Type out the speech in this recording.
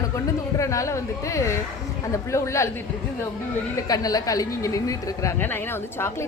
கொண்டு வந்து விடுறனால வந்துட்டு அந்த பிள்ளை உள்ள அழுதுட்டு இருக்கு. இது அப்படியே வெளியில கண்ணெல்லாம் கலங்கி இங்கே நின்றுட்டு இருக்கிறாங்க. நான் ஏன்னா வந்து சாக்லேட்.